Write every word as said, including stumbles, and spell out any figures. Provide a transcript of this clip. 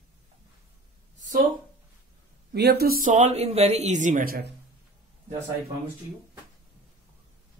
So we have to solve in very easy method. Just I promised you.